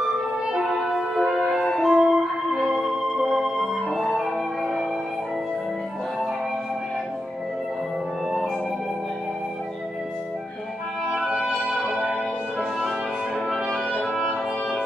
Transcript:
(no speech)